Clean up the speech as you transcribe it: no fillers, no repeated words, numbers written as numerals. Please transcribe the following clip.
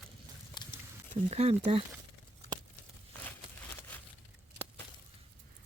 เผิ้งคามจ้ะ